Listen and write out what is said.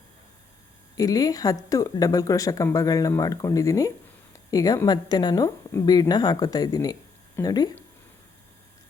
ಇಲ್ಲಿ 10 double crochet ಕಂಬಗಳನ್ನ ಮಾಡ್ಕೊಂಡಿದ್ದೀನಿ. ಈಗ ಮತ್ತೆ ನಾನು ಬೀಡನ್ನ ಹಾಕೋತಾ ಇದ್ದೀನಿ ನೋಡಿ.